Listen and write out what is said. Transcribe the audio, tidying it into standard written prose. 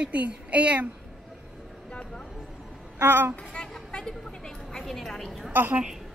30 a.m. Davao? Oo. Pwede po makita yung itinerary niyo? Okay.